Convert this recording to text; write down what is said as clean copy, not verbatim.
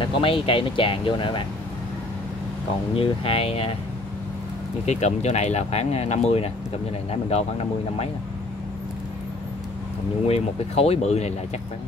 Có mấy cây nó tràn vô nè các bạn. Còn như cái cụm chỗ này là khoảng 50 nè, cái cụm chỗ này nãy mình đo khoảng 50 năm mấy nè. Còn như nguyên một cái khối bự này là chắc khoảng.